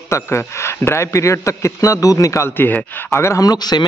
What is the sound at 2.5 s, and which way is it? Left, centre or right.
Speech, left.